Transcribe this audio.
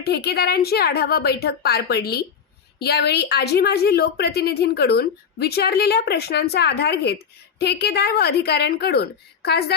ठेकेदारांची आढावा बैठक पार पडली. यावेळी आजी माजी लोकप्रतिनिधींकडून विचारलेल्या प्रश्नांचा आधार घेत ठेकेदार व अधिकाऱ्यांकडून खासदार.